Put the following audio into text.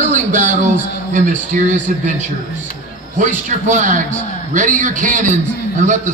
Thrilling battles and mysterious adventures. Hoist your flags, ready your cannons, and let the